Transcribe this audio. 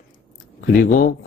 그리고